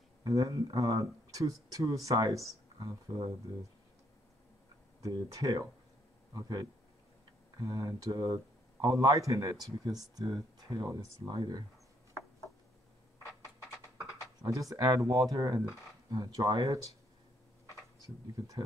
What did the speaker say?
And then two sides of the tail. Okay, and I'll lighten it because the tail is lighter. I just add water and dry it, so you can tell.